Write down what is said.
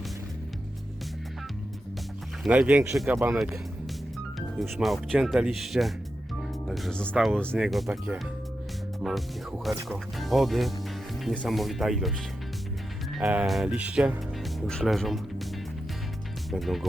Największy kabanek już ma obcięte liście, także zostało z niego takie malutkie chucherko wody. Niesamowita ilość. Liście już leżą. Będą go